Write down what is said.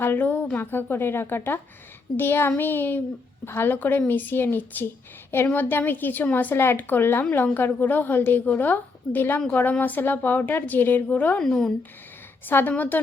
আলু মাখা করে রাখাটা দিয়ে আমি ভালো করে মিশিয়ে নিচ্ছি। এর মধ্যে আমি কিছু মশলা অ্যাড করলাম, লঙ্কার গুঁড়ো, হলদি গুঁড়ো দিলাম, গরম মশলা পাউডার, জিরের গুঁড়ো, নুন, স্বাদ মতো।